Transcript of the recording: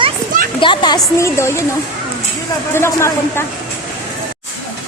Gatas, Nido, yun oh. Doon ako mapunta.